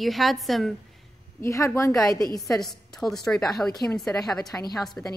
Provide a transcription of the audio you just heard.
You had one guy that you said told a story about how he came and said, I have a tiny house, but then